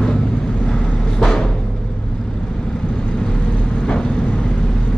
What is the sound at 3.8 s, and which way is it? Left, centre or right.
Vehicle, left.